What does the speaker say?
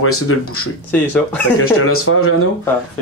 On va essayer de le boucher. C'est ça. Fait que je te laisse faire, Jeannot. Parfait.